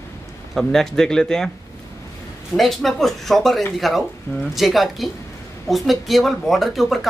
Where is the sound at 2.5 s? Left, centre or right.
Centre.